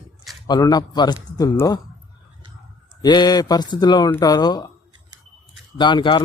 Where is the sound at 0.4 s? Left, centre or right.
Centre.